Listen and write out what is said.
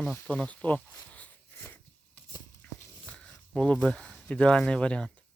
100 на 100. Було би ідеальний варіант.